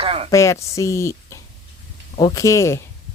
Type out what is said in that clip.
84 โอเค